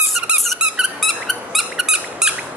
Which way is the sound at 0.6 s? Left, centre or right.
Centre.